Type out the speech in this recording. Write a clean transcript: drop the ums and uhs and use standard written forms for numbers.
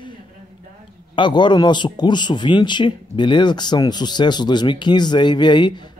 Agora o nosso curso 20, beleza? Que são sucessos 2015, aí vem aí.